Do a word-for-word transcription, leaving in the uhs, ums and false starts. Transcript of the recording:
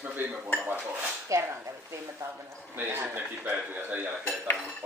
Me viime vuonna vai toissa? Kerran kävit viime talvena. Niin, sitten ne kipeytyi ja sen jälkeen ei tarvinnut.